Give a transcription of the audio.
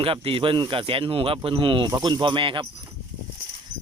ครับที่เพิ่นกแสนหูครับเพิ่นหูพระคุณพ่อแม่ครับ